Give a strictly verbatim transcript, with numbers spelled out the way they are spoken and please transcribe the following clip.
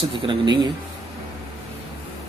अधिक रंग नहीं है।